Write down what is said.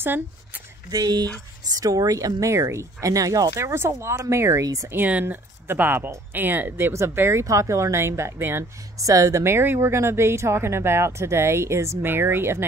The story of Mary. And now, y'all, there was a lot of Marys in the Bible, and it was a very popular name back then. So the Mary we're going to be talking about today is Mary of